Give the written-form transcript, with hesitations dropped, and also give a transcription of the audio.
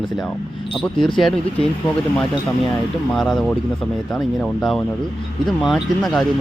മനസ്സിലാവും. അപ്പോൾ തീർച്ചയായിട്ടും ഇത് ചെയിൻ സ്പ്രോക്കറ്റ് മാറ്റാൻ സമയമായിട്ടും മാറാതെ ഓടിക്കുന്ന സമയത്താണ് ഇങ്ങനെ ഉണ്ടാവുന്നത്. ഇത് മാറ്റുന്ന കാര്യം.